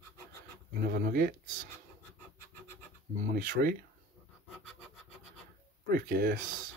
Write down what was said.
Another nugget. Money tree. Briefcase.